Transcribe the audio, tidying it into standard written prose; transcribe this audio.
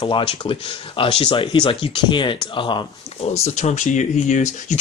Pathologically. He's like, you can't, what was the term he used? You